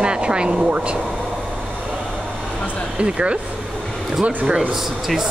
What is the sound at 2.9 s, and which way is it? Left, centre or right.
Speech, right.